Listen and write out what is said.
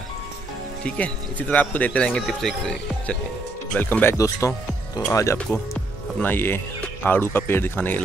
ठीक है, इसी तरह आपको देते रहेंगे टिप्स एक से एक। चलिए welcome back दोस्तों। तो आज आपको अपना ये आड़ू का पेड़ दिखाने के।